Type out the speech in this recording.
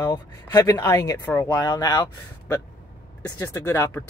I've been eyeing it for a while now, but it's just a good opportunity.